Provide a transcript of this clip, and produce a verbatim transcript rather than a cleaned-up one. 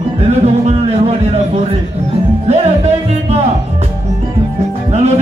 Lelo tokomana le roi de la forêt. Lelo ebengi nga. Nalobi.